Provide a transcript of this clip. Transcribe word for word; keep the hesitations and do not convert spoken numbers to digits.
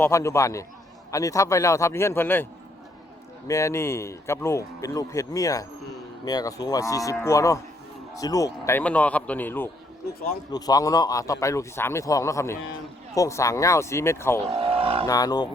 พอพันธุ์อยู่บ้านนี่ อันนี้ทับไว้แล้วทับอยู่เฮียนเพิ่นเลย แม่นี่กับลูกเป็นลูกเพศเมีย แม่ก็สูงว่าสี่สิบกว่าเนาะสิลูกไตมันนอครับตัวนี้ลูก ลูกสอง ลูกสองเนาะอ่ะต่อไปลูกที่สามในท้องเนาะครับนี่โค้งสร้างเงาสีเม็ดเข่าหนาโหนก